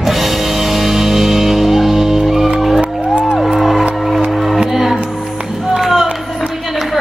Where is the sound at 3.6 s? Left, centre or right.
Centre.